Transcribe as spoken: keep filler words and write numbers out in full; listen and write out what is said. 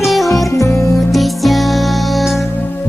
Пригорнутися.